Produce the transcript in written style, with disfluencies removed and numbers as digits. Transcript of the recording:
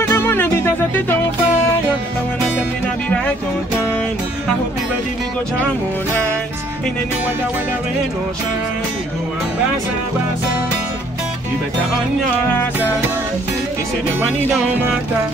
I wanna be that set it on fire. I wanna step in, I be right on time. I hope you ready, we go jam all night. In any weather, whether rain or shine, we go and basa basa. You better on your ass. They say the money don't matter.